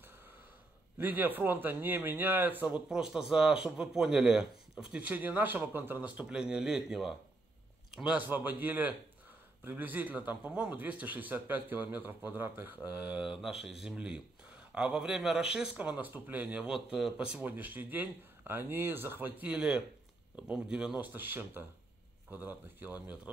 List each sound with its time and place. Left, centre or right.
0.9 s a man's voice: right
2.9 s speech: centre
5.1 s a man's voice: right
16.7 s speech: centre
17.2 s a man's voice: centre
21.1 s a man's voice: right